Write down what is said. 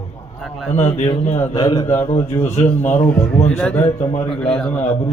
અને દેવના આધારે દાડો જ્યો છે ને મારો ભગવાન સદાય તમારી લાજના આબરૂ.